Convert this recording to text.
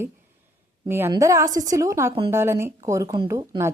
మీ అందరి ఆశీస్సులు నాకు ఉండాలని కోరుకుంటూ నా